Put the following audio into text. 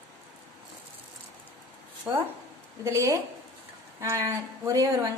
இப்போ இதுலேயே ஒரே ஒரு